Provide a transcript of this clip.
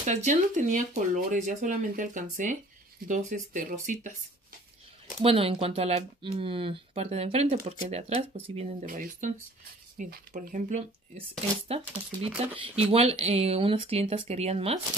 Ya no tenía colores, ya solamente alcancé dos rositas. Bueno, en cuanto a la parte de enfrente, porque de atrás pues sí vienen de varios tonos. Miren, por ejemplo, es esta azulita. Igual unas clientas querían más.